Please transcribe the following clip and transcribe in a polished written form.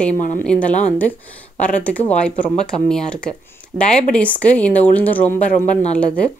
தேய்மானம் இதெல்லாம் வந்து வர்றதுக்கு வாய்ப்பு ரொம்ப கம்மியாக இருக்குது. டயபெட்டிஸ்க்கு இந்த உளுந்து ரொம்ப ரொம்ப நல்லது.